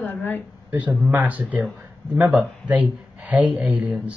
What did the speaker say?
Right? It's a massive deal. Remember, they hate aliens.